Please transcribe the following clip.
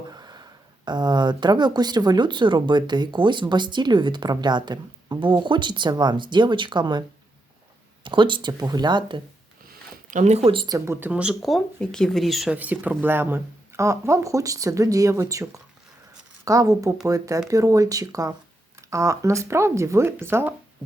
треба якусь революцію робити і когось в Бастілію відправляти. Бо хочеться вам з дівчатками, хочеться погуляти. Вам не хочеться бути мужиком, який вирішує всі проблеми, а вам хочеться до дівочок, каву попити, аперольчика. А насправді ви за